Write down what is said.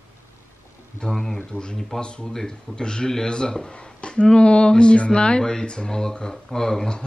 Да ну, это уже не посуда, это какое-то железо. Ну, не знаю. Если она не боится молока.